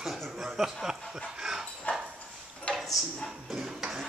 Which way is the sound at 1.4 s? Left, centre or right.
Centre.